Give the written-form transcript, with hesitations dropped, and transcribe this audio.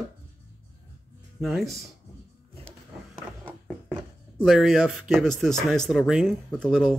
Nice. Larry F. gave us this nice little ring with a little